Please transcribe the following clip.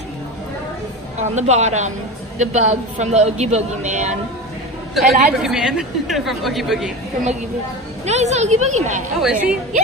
On the bottom, the bug from the Oogie Boogie Man. The Oogie Boogie Man from Oogie Boogie. From Oogie Boogie. No, he's the Oogie Boogie Man. Oh, is he?